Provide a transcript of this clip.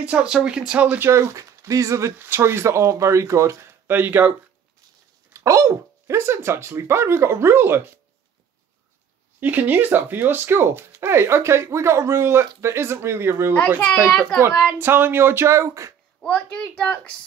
So we can tell the joke. These are the toys that aren't very good. There you go. Oh, this isn't actually bad. We've got a ruler. You can use that for your school. Hey, okay, we got a ruler that isn't really a ruler, but it's paper. Go on, tell him your joke. What do ducks